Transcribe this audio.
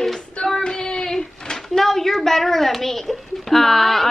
Stormi! No, you're better than me.